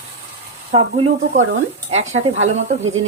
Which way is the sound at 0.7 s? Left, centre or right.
Right.